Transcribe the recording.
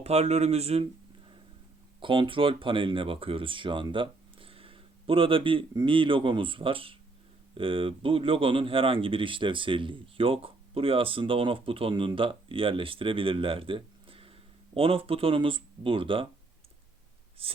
Hoparlörümüzün kontrol paneline bakıyoruz şu anda. Burada bir Mi logomuz var. Bu logonun herhangi bir işlevselliği yok. Buraya aslında on off butonunu da yerleştirebilirlerdi. On off butonumuz burada.